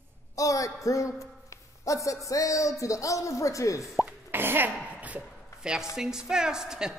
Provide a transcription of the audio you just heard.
All right, crew. Let's set sail to the Island of Riches. First things first.